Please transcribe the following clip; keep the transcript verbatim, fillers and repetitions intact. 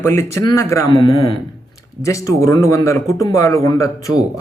పల్లి చిన్న గ్రామము, జస్ట్ రెండు వందల కుటుంబాలు ఉండొచ్చు.